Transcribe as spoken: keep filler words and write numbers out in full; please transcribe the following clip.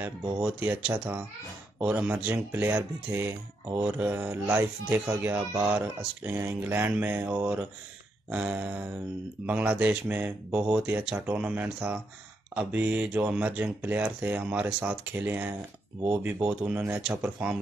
बहुत ही अच्छा था और इमर्जिंग प्लेयर भी थे और लाइव देखा गया बाहर इंग्लैंड में और बांग्लादेश में बहुत ही अच्छा टूर्नामेंट था। अभी जो इमर्जिंग प्लेयर थे, हमारे साथ खेले हैं, वो भी बहुत उन्होंने अच्छा परफॉर्म।